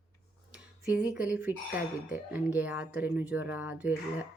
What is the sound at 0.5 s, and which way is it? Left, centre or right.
Speech, centre.